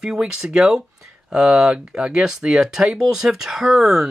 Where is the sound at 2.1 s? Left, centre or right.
Centre.